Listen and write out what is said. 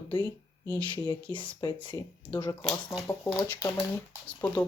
Туди інші якісь спеції. Дуже класна упаковочка, мені сподобалася.